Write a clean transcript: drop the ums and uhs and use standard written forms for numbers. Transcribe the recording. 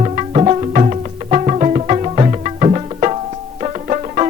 (no speech)